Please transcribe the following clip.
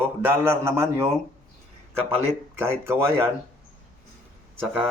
Dollar naman yung kapalit kahit kawayan. Saka